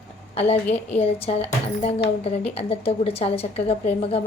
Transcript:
అలాగే చాలా అందంగా ఉంటారండి. అందరితో కూడా చాలా చక్కగా ప్రేమగా.